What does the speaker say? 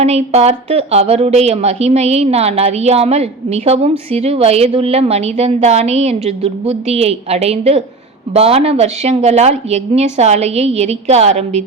அவனை பார்த்து அவருடைய மகிமையை நான் அறியாமல் மிகவும் சிறு வயதுள்ள மனிதன்தானே என்று துர்புத்தியை அடைந்து பான வர்ஷங்களால் யக்ஞசாலையை எரிக்க ஆரம்பித்தேன்.